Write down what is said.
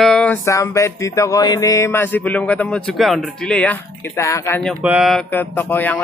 Sampai di toko ini masih belum ketemu juga onderdile ya. Kita akan nyoba ke toko yang